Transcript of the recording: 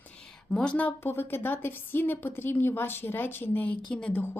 Можна повикидати всі непотрібні ваші речі, на які не доходять.